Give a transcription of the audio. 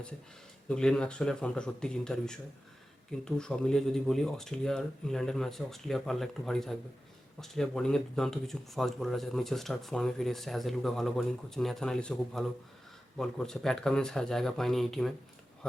ম্যাচে। তো গ্লেন ম্যাক্সওয়েলের ফর্মটা সত্যি চিন্তার বিষয়। কিন্তু সব মিলিয়ে যদি বলি, অস্ট্রেলিয়া আর ইংল্যান্ডের ম্যাচে অস্ট্রেলিয়ার পাল্লা একটু ভারী থাকবে। অস্ট্রেলিয়ার বোলিংয়ে দুর্দান্ত কিছু ফাস্ট বোলার আছে, মিচেল স্টার্ক ফর্মে ফিরে এসেছে, হ্যাজেলউডও ভালো বোলিং করছে, ন্যাথান এলিসও খুব ভালো বল করছে, প্যাট কামিন্স হ্যাঁ জায়গা পায়নি এই টিমে।